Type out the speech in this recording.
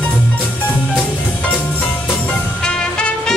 (no speech)